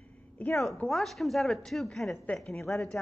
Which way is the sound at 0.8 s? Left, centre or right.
Centre.